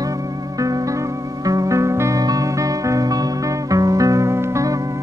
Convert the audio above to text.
(no speech)